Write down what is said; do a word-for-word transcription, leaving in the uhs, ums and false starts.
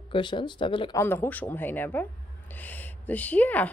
Kussens, daar wil ik Andaroes omheen hebben. Dus ja.